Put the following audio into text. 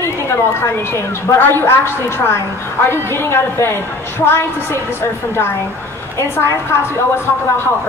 Anything about climate change, but are you actually trying? Are you getting out of bed, trying to save this earth from dying? In science class, we always talk about how